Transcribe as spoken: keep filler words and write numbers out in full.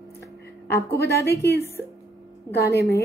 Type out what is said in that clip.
आपको बता दें कि इस गाने में।